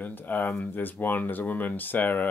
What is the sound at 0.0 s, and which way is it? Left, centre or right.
Speech, left.